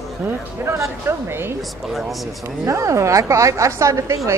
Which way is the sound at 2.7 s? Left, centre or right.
Right.